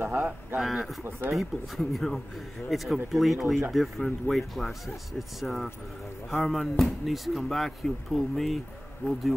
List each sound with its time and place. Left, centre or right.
0.1 s speech: right
0.6 s speech: centre
9.0 s speech: centre